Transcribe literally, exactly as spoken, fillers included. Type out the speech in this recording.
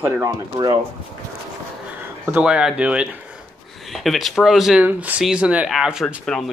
Put it on the grill. But the way I do it, if it's frozen, season it after it's been on the